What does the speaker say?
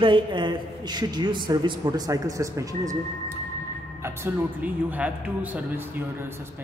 Should you service motorcycle suspension as well? Absolutely, you have to service your suspension.